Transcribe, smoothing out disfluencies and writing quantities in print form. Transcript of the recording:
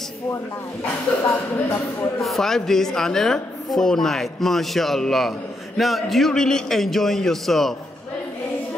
4 nights. 5 days and 4 nights. 5 days and 4 nights. MashaAllah. Now, do you really enjoy yourself?